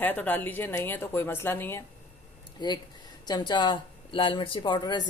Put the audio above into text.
है तो डाल लीजिए, नहीं है तो कोई मसला नहीं है। 1 चमचा लाल मिर्ची पाउडर है।